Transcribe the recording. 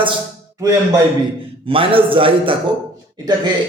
2m by v, minus যাই থাকুক, এটাকে।